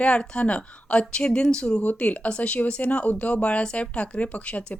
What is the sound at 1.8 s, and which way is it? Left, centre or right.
Speech, left.